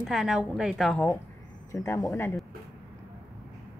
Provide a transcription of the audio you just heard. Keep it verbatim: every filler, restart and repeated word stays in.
Than âu cũng đầy tổ. Chúng ta mỗi lần.